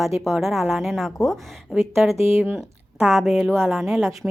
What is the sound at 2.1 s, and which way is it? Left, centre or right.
Speech, right.